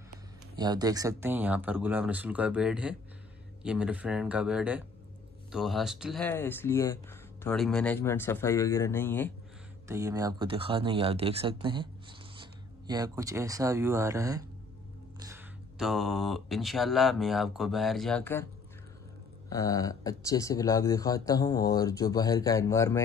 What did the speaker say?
ये आप देख सकते हैं यहाँ पर गुलाम रसूल का बेड है, ये मेरे फ्रेंड का बेड है। तो हॉस्टल है इसलिए थोड़ी मैनेजमेंट सफाई वगैरह नहीं है। तो ये मैं आपको दिखा दूँ, ये आप देख सकते हैं यह कुछ ऐसा व्यू आ रहा है। तो इंशाल्लाह मैं आपको बाहर जाकर अच्छे से व्लॉग दिखाता हूँ और जो बाहर का एनवायरनमेंट।